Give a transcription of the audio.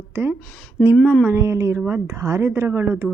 ನಿಮ್ಮ ಮನೆಯಲ್ಲಿರುವ ದಾರಿದ್ರ್ಯಗಳು ದೂರ.